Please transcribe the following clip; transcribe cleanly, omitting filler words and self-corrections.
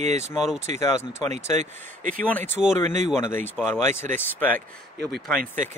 Year's model, 2022. If you wanted to order a new one of these, by the way, to this spec, you'll be paying thick